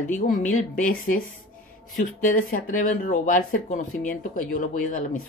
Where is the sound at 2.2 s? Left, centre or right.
Left.